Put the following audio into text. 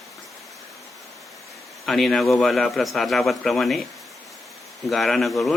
आणि नागोबाला आपला सालाबादप्रमाणे गाराणं करून.